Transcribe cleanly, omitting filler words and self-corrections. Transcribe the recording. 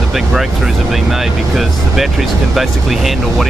The big breakthroughs have been made because the batteries can basically handle whatever.